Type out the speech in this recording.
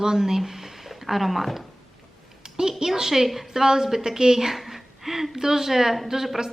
Еталонний аромат. І інший, здавалось би, такий дуже, дуже простий.